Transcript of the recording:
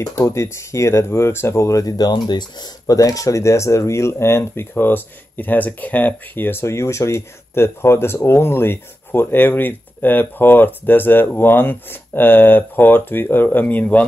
Put it here, that works. I've already done this, but actually there's a real end because it has a cap here. So usually the part, there's only for every part there's a one part, I mean one.